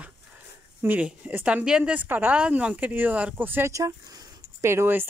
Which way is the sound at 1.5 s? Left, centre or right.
Right.